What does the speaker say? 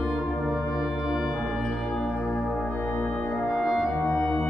(no speech)